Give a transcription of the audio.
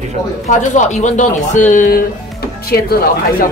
他就说，even though 你是贴着然后开效。